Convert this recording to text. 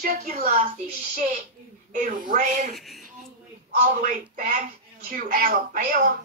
Chucky lost his shit and ran all the way back to Alabama.